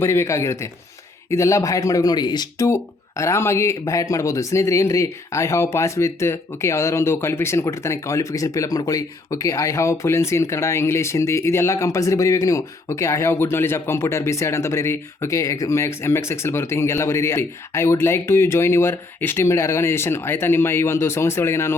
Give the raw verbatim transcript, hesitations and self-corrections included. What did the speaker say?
ಬರಿಬೇಕಾಗಿರುತ್ತೆ. ಇದೆಲ್ಲ ಬೈಹಾರ್ಟ್ ಮಾಡಬೇಕು ನೋಡಿ. ಇಷ್ಟು ಆರಾಮಾಗಿ ಬೈಹಾರ್ಟ್ ಮಾಡ್ಬೋದು ಸ್ನೇಹಿತರೆ. ಏನ್ರಿ, I have pass with, okay, ಯಾವ್ದಾದ್ರು ಒಂದು ಕ್ವಾಲಿಫಿಕೇಷನ್ ಕೊಟ್ಟಿರ್ತಾನೆ, qualification fill up ಮಾಡ್ಕೊಳ್ಳಿ. Okay, I have fluency in Kannada, English, Hindi, ಇದೆಲ್ಲ ಕಂಪಲ್ಸರಿ ಬರೀಬೇಕು ನೀವು. Okay, I have good knowledge of computer beside ಅಂತ ಬರೀರಿ. Okay, X M S Excel ಬರುತ್ತೆ, ಹಿಂಗೆಲ್ಲ ಬರೀರಿ. I would like to join your esteemed organization, ಆಯಿತಾ? ನಿಮ್ಮ ಈ ಒಂದು ಸಂಸ್ಥೆ ಒಳಗೆ ನಾನು.